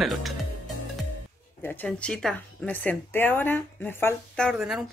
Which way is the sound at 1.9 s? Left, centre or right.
Centre.